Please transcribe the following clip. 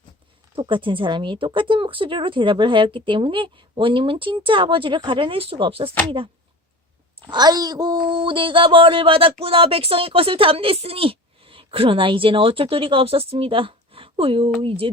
똑같은 사람이 똑같은 목소리로 대답을 하였기 때문에 원님은 진짜 아버지를 가려낼 수가 없었습니다. 아이고, 내가 벌을 받았구나. 백성의 것을 탐냈으니. 그러나 이제는 어쩔 도리가 없었습니다. 어휴, 이제.